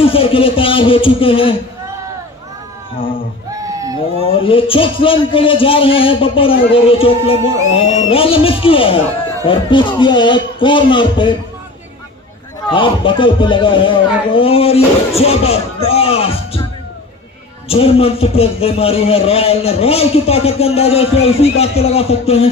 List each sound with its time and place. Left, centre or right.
0.0 s speech: centre
4.4 s speech: centre
12.6 s speech: centre
17.6 s a man's voice: centre